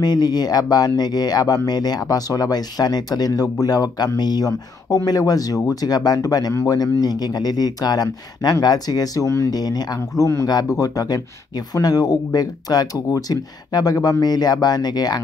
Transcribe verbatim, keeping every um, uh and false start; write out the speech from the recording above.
Abameli-ke abane-ke abamele abasolwa abayisihlanu ecaleni lokubulawa kukaMeyiwa. Okumele kwaziwe ukuthi-ke abantu banemibono eminingi ngaleli cala. Nangathi-ke siwumndeni angikhulumi kabi, kodwa-ke ngifuna-ke ukubeka kucace ukuthi laba-ke bameli abane-ke.